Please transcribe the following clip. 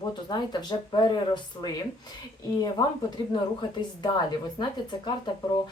Знаєте, вже переросли, і вам потрібно рухатись далі. От знаєте, це карта про.